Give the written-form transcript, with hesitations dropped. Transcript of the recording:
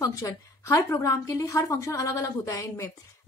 Function, हर programme के लिए हर function अलग अलग होता है इनमें।